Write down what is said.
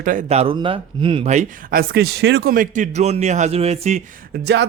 দারুণ না? ভাই, আজকে সেরকম একটি ড্রোন নিয়ে হাজির হয়েছি যা।